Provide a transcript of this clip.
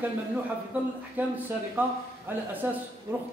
ممنوحة في ظل الأحكام السابقة على أساس.